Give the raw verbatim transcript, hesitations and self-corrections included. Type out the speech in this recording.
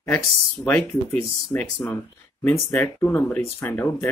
X Y cube is maximum, means that two number is find out that.